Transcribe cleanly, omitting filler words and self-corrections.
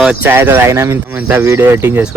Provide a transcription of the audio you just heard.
చాయ్ అయితే తాగినాం, ఇంత video editing చేసుకో.